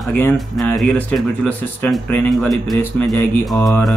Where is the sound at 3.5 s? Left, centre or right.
Centre.